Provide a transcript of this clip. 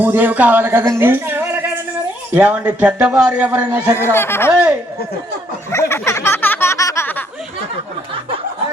భూదేవి కావాలి కదండి. ఏమండి, పెద్దవారు ఎవరైనా సరే రావచ్చు. ఓయ్!